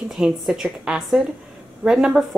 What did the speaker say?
Contains citric acid. Red number 4.